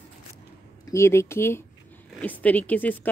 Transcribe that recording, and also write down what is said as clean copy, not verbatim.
ये देखिए इस तरीके से इसका।